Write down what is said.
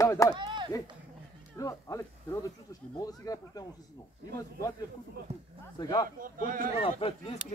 Давай, давай. Ей, трябва, Алекс, трябва да чувстваш, не мога да си играе постоянно с едно. Има ситуация, в която като сега той тръгва напред, ние сме.